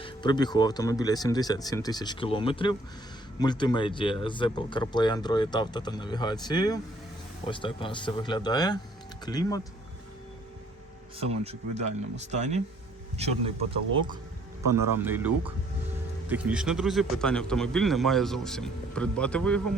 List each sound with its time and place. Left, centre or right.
0.0 s speech: centre
11.2 s speech: centre
14.6 s speech: right
15.0 s speech: centre